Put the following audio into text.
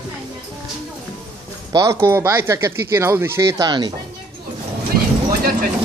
Palkó, a bájteket ki kéne hozni sétálni.